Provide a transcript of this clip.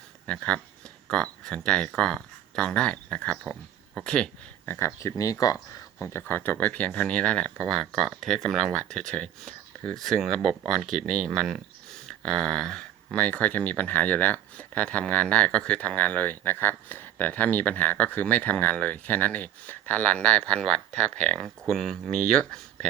นะครับ ก็สนใจก็จองได้นะครับผมโอเคนะครับคลิปนี้ก็คงจะขอจบไว้เพียงเท่านี้แล้วแหละเพราะว่าก็ test กำลังวัตต์เฉยๆซึ่งระบบ on grid นี่มัน ไม่ค่อยจะมีปัญหาอยู่แล้ว ถ้าทำงานได้ก็คือทำงานเลยนะครับ แต่ถ้ามีปัญหาก็คือไม่ทำงานเลยแค่นั้นเอง ถ้า run ได้1,000 วัตต์ ถ้าแผงคุณมีเยอะแผ